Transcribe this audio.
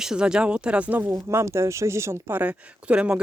Się zadziało, teraz znowu mam te 60 parę, które mogę.